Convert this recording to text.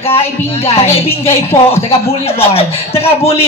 Taga Ibingay. Taga Ibingay po. Taga Boulevard. Taga Boulevard.